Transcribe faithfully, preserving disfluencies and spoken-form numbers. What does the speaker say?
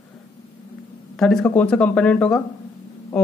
Third इसका कौन सा कंपोनेंट होगा?